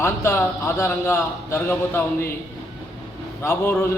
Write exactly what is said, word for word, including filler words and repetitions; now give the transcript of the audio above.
ప్రాంత ఆధారంగా జరగబోతూ ఉంది. రాబో రోజులు.